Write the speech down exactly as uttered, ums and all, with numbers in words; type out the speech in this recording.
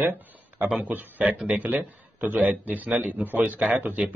अब हम कुछ फैक्ट देख ले। तो जो एडिशनल इन्फो इसका है तो जेपी।